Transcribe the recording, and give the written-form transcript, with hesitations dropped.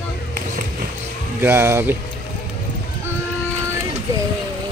Grabe. All day.